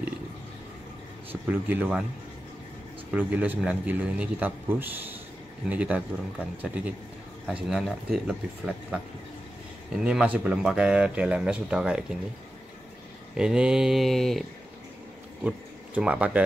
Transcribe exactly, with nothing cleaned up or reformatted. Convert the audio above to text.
sepuluh kiloan, sepuluh kilo, sembilan kilo ini kita boost, ini kita turunkan, jadi hasilnya nanti lebih flat lagi. Ini masih belum pakai D L M S sudah kayak gini. Ini cuma pakai.